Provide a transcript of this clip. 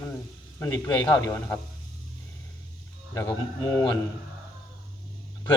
มันสิเปื่อยคราวเดียวนะครับ แล้วก็หมู่อั่น